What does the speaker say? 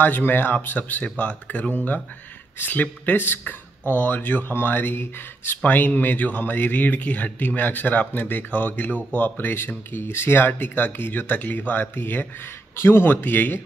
आज मैं आप सबसे बात करूंगा स्लिप डिस्क और जो हमारी स्पाइन में, जो हमारी रीढ़ की हड्डी में अक्सर आपने देखा होगा कि लोगों को ऑपरेशन की, सियाटिका की जो तकलीफ़ आती है, क्यों होती है ये।